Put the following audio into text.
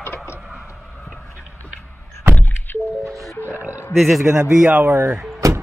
This is gonna be our